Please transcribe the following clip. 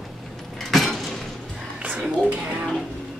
Same old cab.